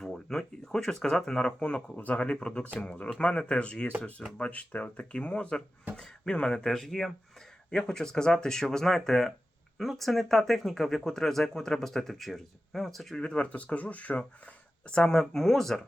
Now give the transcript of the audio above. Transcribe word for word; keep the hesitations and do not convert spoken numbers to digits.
Вольт. Ну, і хочу сказати на рахунок взагалі продукції Moser. От в мене теж є, ось, бачите, такий Moser. Він в мене теж є. Я хочу сказати, що, ви знаєте, ну, це не та техніка, в яку, за яку треба стояти в черзі. Я це відверто скажу, що саме Moser.